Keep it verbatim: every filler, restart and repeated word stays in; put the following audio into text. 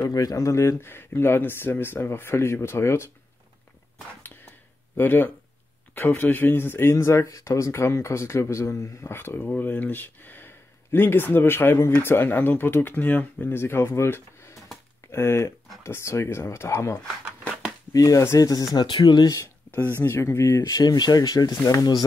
Irgendwelchen anderen Läden. Im Laden ist der Mist einfach völlig überteuert. Leute, kauft euch wenigstens einen Sack. tausend Gramm kostet, glaube ich, so ein acht Euro oder ähnlich. Link ist in der Beschreibung, wie zu allen anderen Produkten hier, wenn ihr sie kaufen wollt. Ey, das Zeug ist einfach der Hammer. Wie ihr seht, das ist natürlich, das ist nicht irgendwie chemisch hergestellt, das sind einfach nur